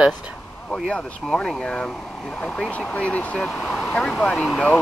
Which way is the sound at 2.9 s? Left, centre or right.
Centre.